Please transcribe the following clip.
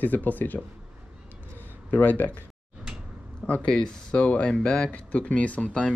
This is the procedure. Be right back. Okay, so I'm back. Took me some time.